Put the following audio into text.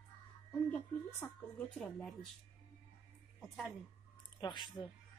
10 qəpiklik saqqız götürə bilərik. Yetərdir. Yaxşıdır.